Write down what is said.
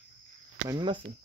Mas mesmo assim.